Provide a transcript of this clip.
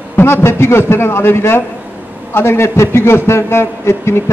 Buna tepki gösteren Aleviler tepki gösterdiler, etkinlikler.